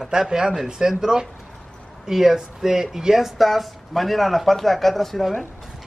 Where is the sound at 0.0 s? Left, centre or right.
Centre.